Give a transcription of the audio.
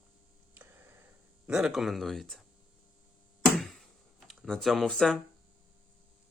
Не рекомендується. На цьому все.